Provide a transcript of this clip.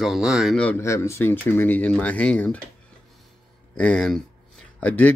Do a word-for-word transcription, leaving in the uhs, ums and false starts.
Online. I haven't seen too many in my hand. And I did.